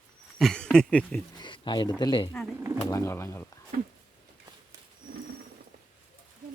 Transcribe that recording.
ആ, എടുത്തല്ലേ? കൊള്ളാം കൊള്ളാം കൊള്ളാം.